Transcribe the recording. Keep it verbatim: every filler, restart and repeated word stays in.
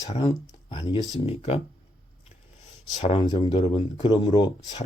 사랑 아니겠습니까? 사랑하는 성도 여러분, 그러므로 사랑.